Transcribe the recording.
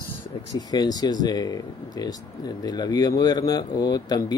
Exigencias de la vida moderna o también.